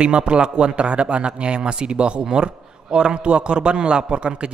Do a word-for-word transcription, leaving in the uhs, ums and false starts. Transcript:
Terima perlakuan terhadap anaknya yang masih di bawah umur, orang tua korban melaporkan kejadian.